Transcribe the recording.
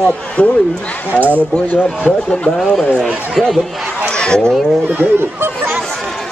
3. That'll bring up second down and 7 for the Gators.